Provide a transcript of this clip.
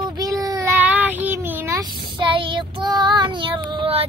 بالله من الشيطان الرجيم.